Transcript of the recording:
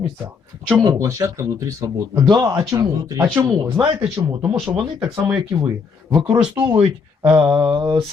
Місцях. Чому? А площадка внутри свободна. Да, а чому? Внутрі А чому? Свободна. Знаєте чому? Тому що вони так само, як і ви, використовують.